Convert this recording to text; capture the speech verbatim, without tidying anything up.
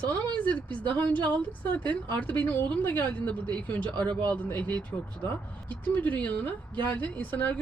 Alamayız dedik, biz daha önce aldık zaten. Artı benim oğlum da geldiğinde burada ilk önce araba aldığında ehliyet yoktu da. Gitti müdürün yanına, geldi. İnsan her gün.